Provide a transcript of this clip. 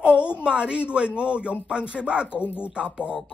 O un marido en olla, un pan se va con un gusta poco.